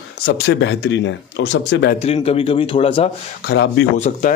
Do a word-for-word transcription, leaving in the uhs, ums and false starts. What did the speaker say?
सबसे बेहतरीन है, और सबसे बेहतरीन कभी कभी थोड़ा सा ख़राब भी हो सकता है।